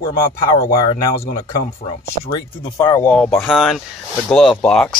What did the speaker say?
Where my power wire now is going to come from, straight through the firewall behind the glove box.